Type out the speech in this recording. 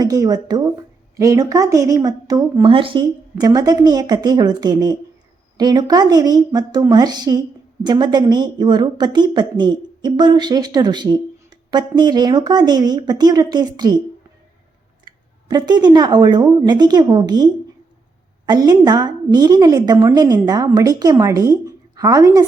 ನಿಮಗೆ ಇವತ್ತು ರೇಣುಕಾದೇವಿ ಮತ್ತು ಮಹರ್ಷಿ ಜಮದಗ್ನಿಯ ಕತೆ ಹೇಳುತ್ತೇನೆ. ರೇಣುಕಾದೇವಿ ಮತ್ತು ಮಹರ್ಷಿ ಜಮದಗ್ನಿ ಇವರು ಪತಿ ಪತ್ನಿ, ಇಬ್ಬರು ಶ್ರೇಷ್ಠ ಋಷಿ. ಪತ್ನಿ ರೇಣುಕಾದೇವಿ ಪತಿವ್ರತೆ ಸ್ತ್ರೀ. ಪ್ರತಿದಿನ ಅವಳು ನದಿಗೆ ಹೋಗಿ ಅಲ್ಲಿಂದ ನೀರಿನಲ್ಲಿದ್ದ ಮಣ್ಣಿನಿಂದ ಮಡಿಕೆ ಮಾಡಿ ಹಾವಿನ.